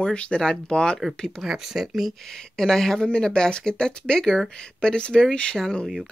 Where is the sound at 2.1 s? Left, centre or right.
Centre.